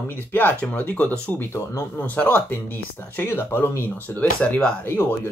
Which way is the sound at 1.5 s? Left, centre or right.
Left.